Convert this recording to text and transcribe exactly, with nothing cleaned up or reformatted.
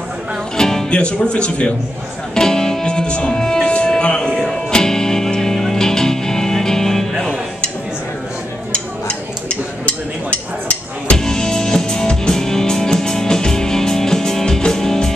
Yeah, so we're Fits of Hail. Isn't the song? Um,